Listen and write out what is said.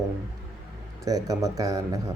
แจกกรรมการนะครับ